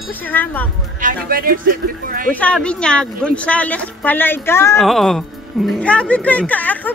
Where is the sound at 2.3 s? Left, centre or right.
Centre.